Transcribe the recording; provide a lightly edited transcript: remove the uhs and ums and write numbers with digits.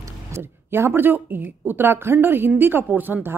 यहाँ पर जो उत्तराखंड और हिंदी का पोर्शन था।